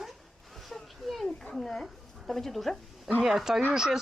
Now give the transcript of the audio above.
Przepiękne. To będzie duże? Nie, to już jest.